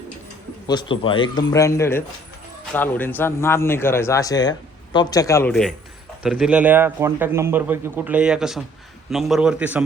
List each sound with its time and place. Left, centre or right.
0.7 s a man's voice: centre